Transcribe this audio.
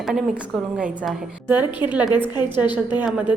आणि मिक्स करून घ्यायचं आहे. जर खीर लगेच खायची असेल तर ह्यामध्ये